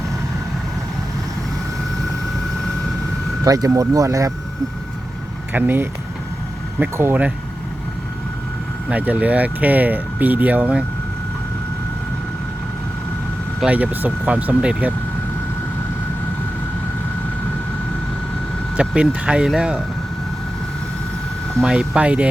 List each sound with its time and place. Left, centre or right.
3.4 s speech: right
5.5 s speech: right
6.9 s speech: right
8.9 s speech: centre
13.7 s speech: centre
18.8 s speech: centre
21.6 s speech: centre